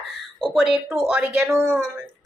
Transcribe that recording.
ওপরে একটু অরিগ্যানো।